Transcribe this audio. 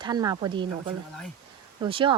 ท่านมาพอดีหนูก็เลย เจ้าชื่ออะไร หนูชื่อ